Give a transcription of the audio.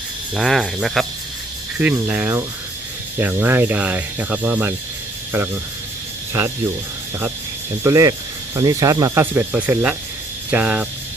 เห็นไหมครับ ขึ้นแล้ว อย่างง่ายดายนะครับว่ามัน กำลัง ชาร์จอยู่นะครับ เห็นตัวเลขตอนนี้ชาร์จมา 91%แล้วจาก